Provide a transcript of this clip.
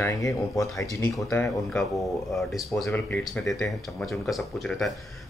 आएंगे, वो बहुत हाइजीनिक होता है उनका, वो डिस्पोजेबल प्लेट्स में देते हैं, चम्मच उनका सब कुछ रहता है।